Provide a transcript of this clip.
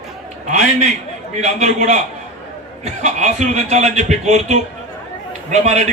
ఆయన్ని మీరందరూ కూడా ఆశీర్వదించాలని చెప్పి కోరుతూ బ్రహ్మారెడ్డి.